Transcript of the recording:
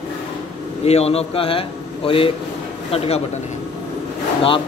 ये on off का है और ये कट का बटन है। दाब।